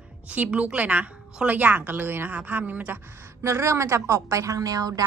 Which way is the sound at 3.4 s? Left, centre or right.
Right.